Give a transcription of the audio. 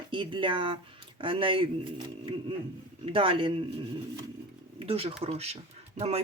І для далі дуже хороше. На.